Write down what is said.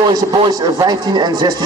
Boys 15 en 16.